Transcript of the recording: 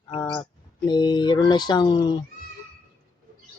At mayroon na siyang.